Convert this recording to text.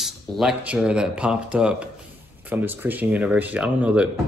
Lecture that popped up from this Christian university. I don't know the